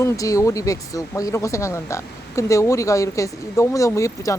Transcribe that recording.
누룽지 오리백숙 막 이런 거 생각난다. 근데 오리가 이렇게 너무너무 예쁘잖아.